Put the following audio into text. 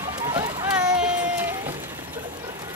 Bye.